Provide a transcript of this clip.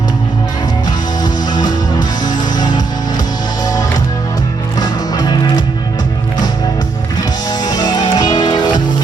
(no speech)